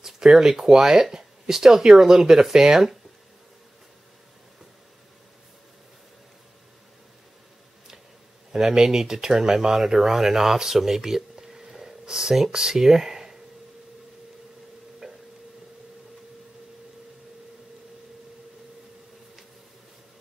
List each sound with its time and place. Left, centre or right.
0.0 s speech: centre
8.5 s speech: centre
15.0 s a sound: centre